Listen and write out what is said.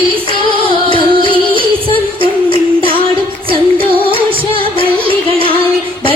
ഭംഗീസം കൊണ്ടാടും സന്തോഷവല്ലികളായി.